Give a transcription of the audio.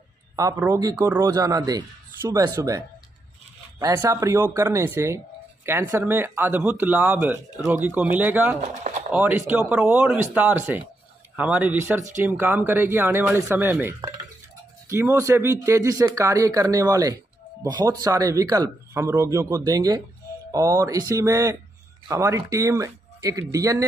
आप रोगी को रोज़ाना दें, सुबह सुबह। ऐसा प्रयोग करने से कैंसर में अद्भुत लाभ रोगी को मिलेगा और इसके ऊपर और विस्तार से हमारी रिसर्च टीम काम करेगी। आने वाले समय में कीमो से भी तेज़ी से कार्य करने वाले बहुत सारे विकल्प हम रोगियों को देंगे और इसी में हमारी टीम एक डीएनए।